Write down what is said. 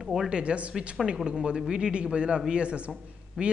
வோல்டேஜை ஸ்விட்ச் பண்ணி கொடுக்கும்போது விடிடிக்கு பதிலாக விஎஸ்எஸும்.